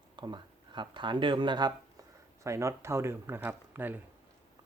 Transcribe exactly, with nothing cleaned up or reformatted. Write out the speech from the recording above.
เข้ามาครับฐานเดิมนะครับ ใส่น็อตเท่าเดิมนะครับได้เลย